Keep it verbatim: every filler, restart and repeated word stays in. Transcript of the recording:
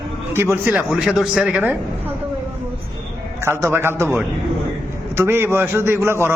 কি বলছিলা? পুলিশে ধরছে আর এখানে? খালতো ভাই বলছে। খালতো ভাই, খালতো বোন। তুমি এই বয়সে যদি এগুলো করো।